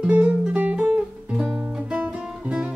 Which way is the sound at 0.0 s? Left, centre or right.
Centre.